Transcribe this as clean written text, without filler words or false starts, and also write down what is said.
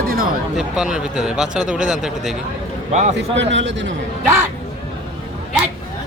53-এর ভিতরে। বাচ্চারা তো উঠে যান তো একটু দেখি। 53 হলে দিন হয়।